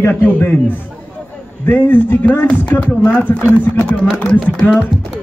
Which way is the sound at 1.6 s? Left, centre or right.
Left.